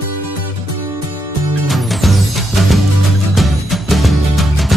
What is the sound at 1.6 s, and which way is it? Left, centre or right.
Music, centre.